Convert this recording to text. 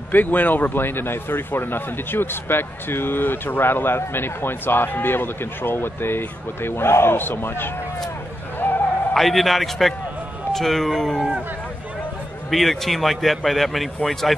Big win over Blaine tonight, 34-0. Did you expect to rattle that many points off and be able to control what they want to do so much? I did not expect to beat a team like that by that many points. I